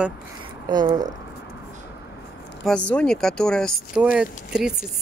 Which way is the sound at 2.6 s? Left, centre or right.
Centre.